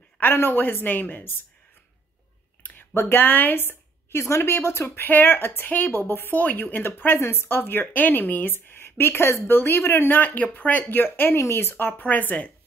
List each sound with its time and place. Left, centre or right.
0.2 s speech: left
2.6 s a woman's voice: left
4.8 s speech: left
7.2 s speech: left
7.4 s speech: left